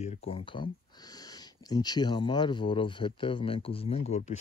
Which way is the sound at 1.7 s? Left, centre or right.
Centre.